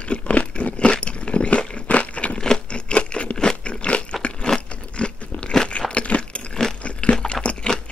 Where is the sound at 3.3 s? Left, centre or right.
Centre.